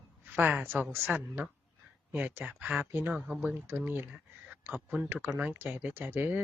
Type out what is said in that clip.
ฝ้าสองชั้นเนาะ เนี่ยจ้ะ พาพี่น้องเฮาเบิ่งตัวนี้ล่ะ ขอบคุณทุกกำลังใจเด้อจ้ะเด้อ